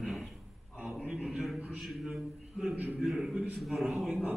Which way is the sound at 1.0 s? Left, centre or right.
Centre.